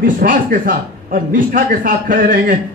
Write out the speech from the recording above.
विश्वास के साथ और निष्ठा के साथ खड़े रहेंगे।